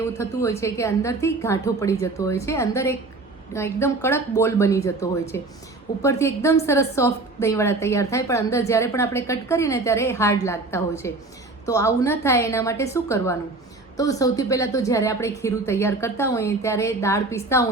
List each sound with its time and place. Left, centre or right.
0.2 s a woman's voice: centre